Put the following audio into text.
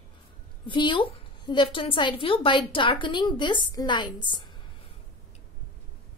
view, left hand side view, by darkening these lines.